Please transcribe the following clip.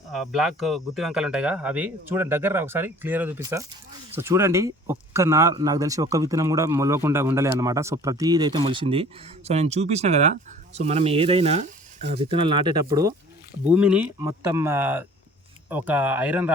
Black గుత్తి వంకాయలు ఉంటాయిగా అవి చూడండి, దగ్గర ఒకసారి క్లియర్గా చూపిస్తా. సో చూడండి, నాకు తెలిసి ఒక్క విత్తనం కూడా మొలవకుండా ఉండలే అనమాట. సో ప్రతిదీ అయితే మొలిసింది. సో నేను చూపించిన కదా. సో మనం ఏదైనా విత్తనాలు నాటేటప్పుడు భూమిని మొత్తం ఒక ఐరన్.